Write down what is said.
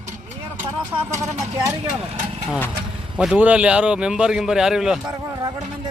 ನೀರು ತರಸ ಆತಂದ್ರೆ ಮತ್ತೆ ಯಾರಿಗೆ ಹೇಳ್ಬೇಕು? ಹಾಂ, ಮತ್ತು ಊರಲ್ಲಿ ಯಾರು ಮೆಂಬರ್ ಗಿಂಬರ್ ಯಾರು ಇಲ್ಲ? ಮೆಂಬರ್ಗಳು ರಗಡ್ ಮಂದಿ.